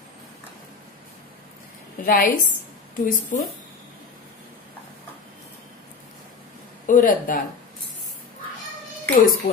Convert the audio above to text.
Rice 2 spoon, urad dal 2 spoon.